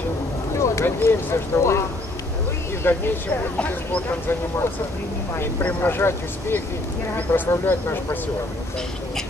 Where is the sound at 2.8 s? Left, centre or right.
Left.